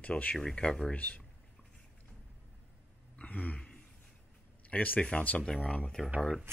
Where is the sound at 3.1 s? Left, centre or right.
Left.